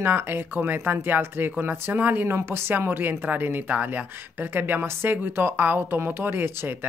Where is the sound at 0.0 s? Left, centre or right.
Right.